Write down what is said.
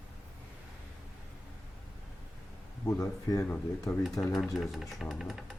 Bu da Fieno diye. Tabi İtalyanca yazılı şu anda.